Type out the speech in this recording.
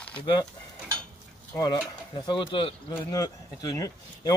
Et ben voilà, la fagoteuse, le nœud est tenu. Et on